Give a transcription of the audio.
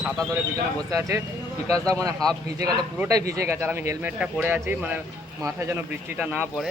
ছাতা ধরে পিছনে বসে আছে বিকাশ দা, মানে হাফ ভিজে গেছে, পুরোটাই ভিজে গেছে। আর আমি হেলমেটটা পরে আছি, মানে মাথায় যেন বৃষ্টিটা না পড়ে।